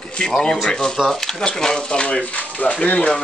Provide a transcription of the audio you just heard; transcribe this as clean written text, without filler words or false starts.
Haluatko Pitäisikö ottaa noin? Grilli on.